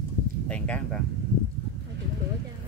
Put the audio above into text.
Tiền cá không ta? Thôi chị đũa cho.